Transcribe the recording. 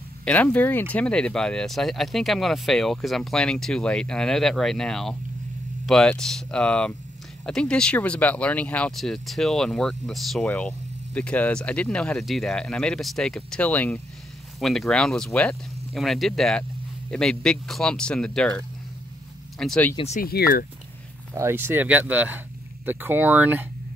And I'm very intimidated by this. I think I'm going to fail because I'm planting too late, and I know that right now. But I think this year was about learning how to till and work the soil, because I didn't know how to do that. And I made a mistake of tilling when the ground was wet. And when I did that, it made big clumps in the dirt. And so you can see here, you see I've got the corn.